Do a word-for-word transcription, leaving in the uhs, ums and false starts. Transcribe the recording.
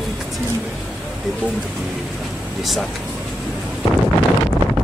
Victime des bombes de, de sacs.